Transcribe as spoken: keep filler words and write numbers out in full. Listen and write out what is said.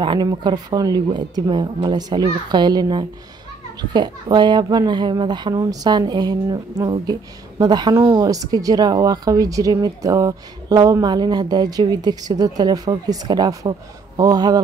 Yacni microphone ligu adimayo maleysa ligu qaylinayo. Marka waa yaabanahay, madax xanuun saan ahayn ma ogi. Madax xanuun waa iska jiraa, waa qabi jiray mid oo laba maalin hadaa jawi degsado, telefoonka iska dhaafo oo hadal.